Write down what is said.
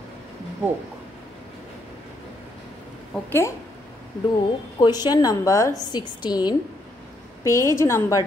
book. Okay, do question number 16, page number.